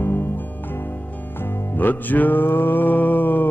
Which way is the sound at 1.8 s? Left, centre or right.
Left.